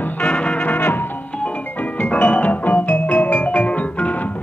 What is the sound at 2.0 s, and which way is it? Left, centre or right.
Music, left.